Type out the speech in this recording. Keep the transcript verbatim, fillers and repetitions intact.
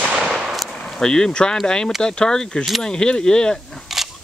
Are you even trying to aim at that target? Because you ain't hit it yet.